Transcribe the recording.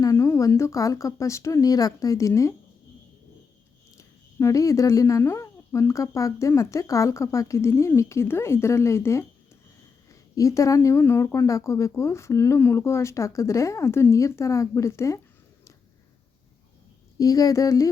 ನಾನು 1.25 ಕಪ್ಪಷ್ಟು ನೀರು ಹಾಕ್ತಾಯಿದ್ದೀನಿ. ನೋಡಿ, ಇದರಲ್ಲಿ ನಾನು 1 ಕಪ್ ಹಾಕಿದೆ ಮತ್ತು 1/4 ಕಪ್ ಹಾಕಿದ್ದೀನಿ, ಮಿಕ್ಕಿದ್ದು ಇದರಲ್ಲೇ ಇದೆ. ಈ ಥರ ನೀವು ನೋಡ್ಕೊಂಡು ಹಾಕೋಬೇಕು. ಫುಲ್ಲು ಮುಳುಗೋ ಅಷ್ಟು ಹಾಕಿದ್ರೆ ಅದು ನೀರು ಥರ ಆಗಿಬಿಡುತ್ತೆ. ಈಗ ಇದರಲ್ಲಿ.